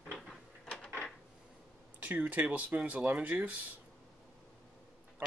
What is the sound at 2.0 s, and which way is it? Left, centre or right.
Speech, right.